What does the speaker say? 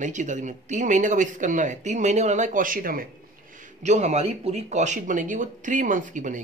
नई चीज़ दी, 3 महीने का बेसिस करना है, 3 महीने बनाना है कॉस्ट शीट हमें। जो हमारी पूरी कॉस्ट शीट बनेगी वो 3 मंथ्स की बनेगी।